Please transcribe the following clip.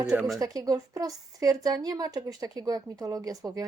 Czegoś takiego, wprost stwierdza, nie ma czegoś takiego jak mitologia słowiańska.